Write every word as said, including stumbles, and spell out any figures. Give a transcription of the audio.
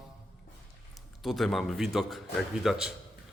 Tutaj mamy widok, jak widać.